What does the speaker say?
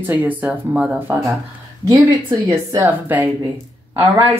To yourself, motherfucker. Give it to yourself, baby. All right.